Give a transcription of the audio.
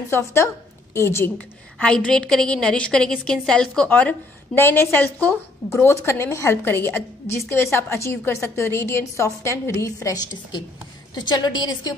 Of the ageing. Hydrate करेगी, nourish करेगी skin cells को और नए नए सेल्स को ग्रोथ करने में हेल्प करेगी, जिसकी वजह से आप अचीव कर सकते हो radiant, soft and refreshed skin. तो चलो डियर, इसके।